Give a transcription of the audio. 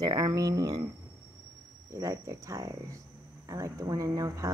They're Armenian. They like their tires. I like the one in North Hollywood.